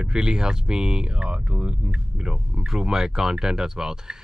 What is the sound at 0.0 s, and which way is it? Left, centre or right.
Speech, centre.